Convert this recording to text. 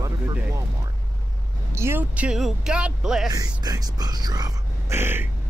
Good day. Walmart. You too. God bless. Hey, thanks, bus driver. Hey.